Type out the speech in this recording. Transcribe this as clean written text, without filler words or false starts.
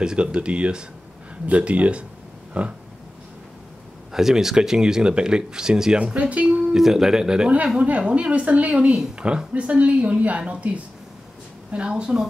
Has he got dirty ears? Dirty ears? Huh? Has he been scratching using the back leg since young? Scratching? Is that like that, like that? Don't have, don't have. Only recently only. Huh? Recently only I noticed. And I also noticed.